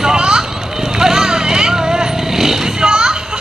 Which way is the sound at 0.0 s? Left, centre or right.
Right.